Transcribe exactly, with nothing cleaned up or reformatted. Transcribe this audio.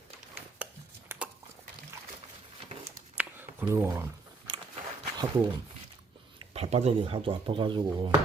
그리고 하도 발바닥이 하도 아파가지고.